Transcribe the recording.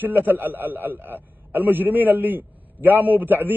شلة المجرمين اللي قاموا بتعذيب.